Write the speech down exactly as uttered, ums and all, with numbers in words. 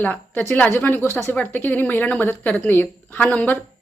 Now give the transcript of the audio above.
त्याची लाजिरवाणी गोष्ट अशी वाटते की त्यांनी महिलांना मदत करत नाही आहेत. हा नंबर.